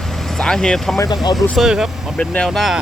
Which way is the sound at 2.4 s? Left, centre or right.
Centre.